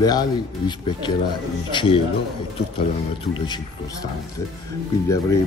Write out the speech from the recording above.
Le ali rispecchierà il cielo e tutta la natura circostante, quindi avremo.